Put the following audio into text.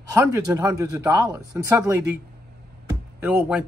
Hundreds and hundreds of dollars. And suddenly it all went